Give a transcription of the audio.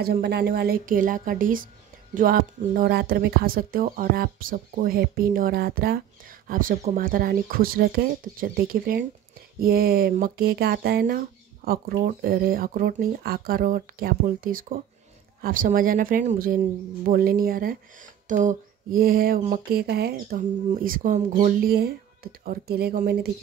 आज हम बनाने वाले हैं केला का डिश जो आप नवरात्र में खा सकते हो। और आप सबको हैप्पी नवरात्रा, आप सबको माता रानी खुश रखे। तो देखिए फ्रेंड, ये मक्के का आता है ना, अखरोट, अरे अखरोट नहीं आकारोट क्या बोलते इसको, आप समझ आना फ्रेंड, मुझे बोलने नहीं आ रहा है। तो ये है मक्के का है, तो हम इसको घोल लिए हैं। तो और केले को मैंने देखिए।